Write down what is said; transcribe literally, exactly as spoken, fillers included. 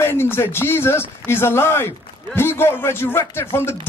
Thing is that Jesus is alive. He got resurrected from the